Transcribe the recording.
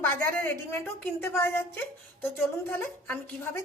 বাজারে রেডিমেডও কিনতে পাওয়া যাচ্ছে। তো চলুন তাহলে আমি কিভাবে